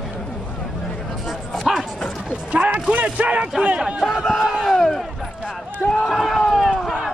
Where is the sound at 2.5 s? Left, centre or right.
Right.